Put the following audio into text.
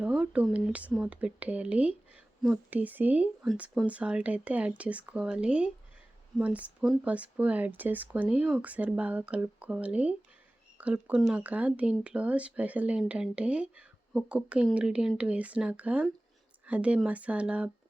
2 minutes మూత పెట్టేయాలి. మూత తీసి 1 స్పూన్ సాల్ట్ అయితే యాడ్ చేసుకోవాలి. 1 స్పూన్ పసుపు యాడ్ చేసుకొని ఒకసారి బాగా కలుపుకోవాలి. కలుపుకున్నాక దీంట్లో స్పెషల్ ఏంటంటే ఒక్కొక్క ఇంగ్రీడియంట్ వేసినాక అదే మసాలా.